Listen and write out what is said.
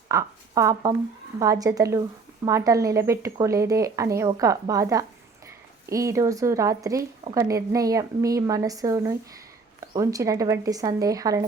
పాపం బాధ్యతలు మాటలు నిలబెట్టుకోలేదే అనే ఒక బాధ. ఈరోజు రాత్రి ఒక నిర్ణయం మీ మనసును ఉంచినటువంటి సందేహాలను.